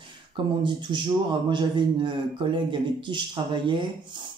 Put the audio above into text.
Comme on dit toujours, moi j'avais une collègue avec qui je travaillais.